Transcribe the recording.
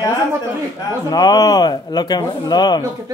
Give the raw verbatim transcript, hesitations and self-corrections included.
No, lo que no.